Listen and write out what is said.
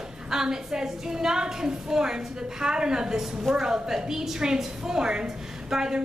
It says, "Do not conform to the pattern of this world, but be transformed by the